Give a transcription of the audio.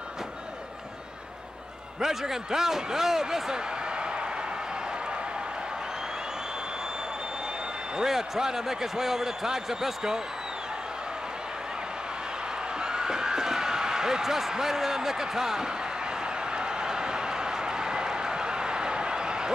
Measuring him down, no, missing. Maria trying to make his way over to tag Zbyszko. He just made it in the nick of time.